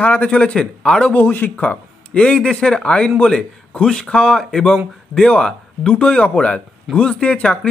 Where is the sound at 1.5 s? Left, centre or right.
Left.